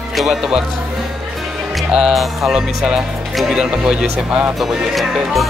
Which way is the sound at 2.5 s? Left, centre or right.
Centre.